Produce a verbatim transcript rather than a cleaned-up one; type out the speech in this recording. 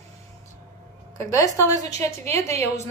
Когда я стала изучать Веды, я узнала,